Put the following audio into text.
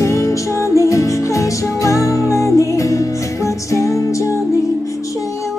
清楚你，还是忘了你？我迁就你，却也。